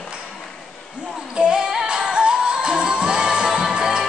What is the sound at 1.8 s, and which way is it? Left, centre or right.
Music, right.